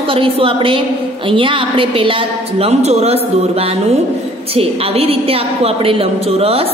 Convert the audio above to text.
કરીશું આપણે? અહીંયા આપણે પહેલા લંબચોરસ દોરવાનું છે. આવી રીતે આખું આપણે લંબચોરસ.